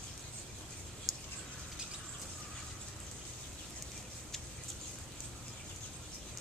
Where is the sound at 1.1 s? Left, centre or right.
Centre.